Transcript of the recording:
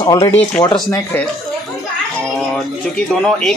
Already एक water snake है और चूँकि दोनों एक।